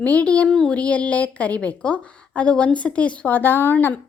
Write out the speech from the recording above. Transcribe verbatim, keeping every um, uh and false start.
Medium ಉರಿಯಲ್ಲೇ ಕರಿಬೇಕು. ಅದು ಒಂದು ಸತಿ ಸಾಧಾರಣ.